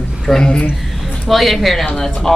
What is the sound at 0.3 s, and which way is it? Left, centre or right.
Speech, centre.